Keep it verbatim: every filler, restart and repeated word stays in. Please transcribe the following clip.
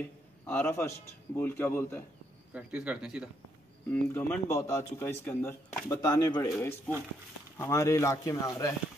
आ रहा फर्स्ट, बोल क्या बोलता है। प्रैक्टिस करते हैं सीधा। घमंड बहुत आ चुका है इसके अंदर, बताने पड़ेगा इसको, हमारे इलाके में आ रहा है।